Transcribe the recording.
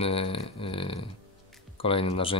Kolejne narzędzie.